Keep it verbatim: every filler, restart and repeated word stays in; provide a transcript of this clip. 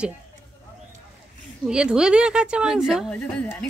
ইয়ে ধুয়ে ধুয়ে খাচ্ছে মাংস। জানি।